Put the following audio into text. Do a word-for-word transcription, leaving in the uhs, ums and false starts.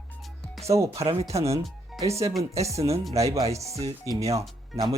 Servo 파라미터는 엘세븐에스는 live ice이며 나머지.